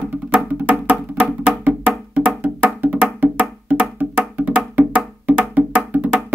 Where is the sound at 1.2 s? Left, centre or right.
Right.